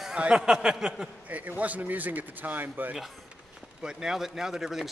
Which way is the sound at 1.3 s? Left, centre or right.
Right.